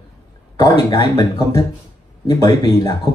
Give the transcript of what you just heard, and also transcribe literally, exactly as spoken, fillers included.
Có những cái mình không thích, nhưng bởi vì là không.